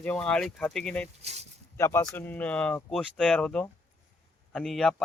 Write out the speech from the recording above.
जेव्हा आळी खाते की नाही, त्यापासून कोश तयार होतो आणि या.